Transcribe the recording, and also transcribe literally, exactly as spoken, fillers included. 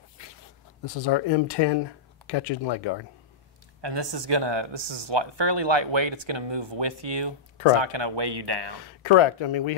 This is our M ten catch and leg guard. And this is gonna, this is light, fairly lightweight. It's gonna move with you. Correct. It's not gonna weigh you down. Correct. I mean, we